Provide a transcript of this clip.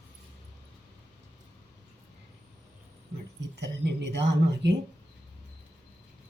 ನೋಡಿ, ಈ ಥರ ನೀವು ನಿಧಾನವಾಗಿ.